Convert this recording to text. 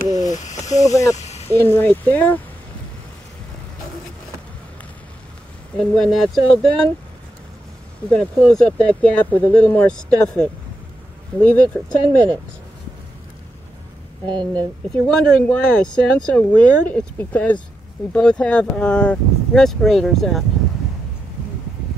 The ProVap in right there. And when that's all done, I'm going to close up that gap with a little more stuffing. Leave it for 10 minutes. And if you're wondering why I sound so weird, it's because we both have our respirators on.